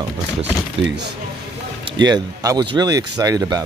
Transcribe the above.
That's just these. Yeah, I was really excited about